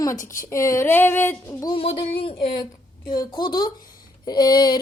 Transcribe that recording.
Matik. R ve bu modelin kodu.